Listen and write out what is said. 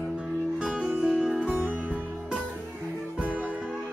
(no speech)